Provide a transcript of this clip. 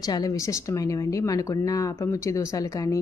చాలా విశిష్టమైనవండి. మనకున్న అపముచ్చి దోషాలు కానీ,